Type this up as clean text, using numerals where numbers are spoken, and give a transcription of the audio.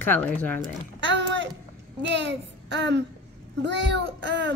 Colors are they? I want this, blue,